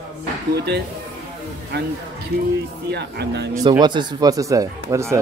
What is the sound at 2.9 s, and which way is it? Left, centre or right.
Speech, right.